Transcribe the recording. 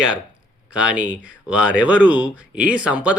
కానీ వారెవరూ ఈ సంపద.